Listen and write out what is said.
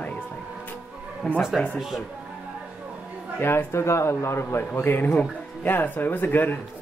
It's like mustache. Like, yeah, I still got a lot of like, okay, anywho, yeah, so it was a good.